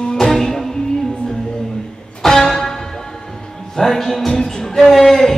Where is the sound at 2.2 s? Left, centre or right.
Centre.